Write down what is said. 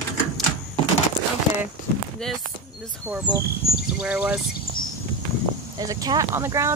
Okay, this is horrible. This is where I was. There's a cat on the ground.